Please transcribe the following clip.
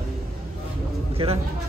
Okay ra.